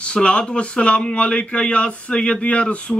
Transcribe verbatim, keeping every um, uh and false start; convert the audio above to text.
सलात वस्सलामु अलैका या सय्यदी या रसूल।